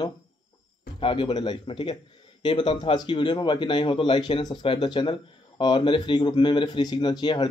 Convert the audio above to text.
आगे बढ़े लाइफ में, ठीक है। यही बताना था आज की वीडियो में। बाकी नहीं हो तो like share and subscribe the channel. और मेरे फ्री ग्रुप में मेरे फ्री सिग्नल चाहिए हर।